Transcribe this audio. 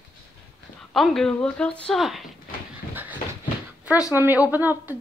I'm gonna look outside. First, let me open up the